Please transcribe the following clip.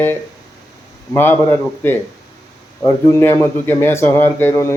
મહાભારત વખતે અર્જુનને એમ હતું કે મેં સંહાર કર્યો ને.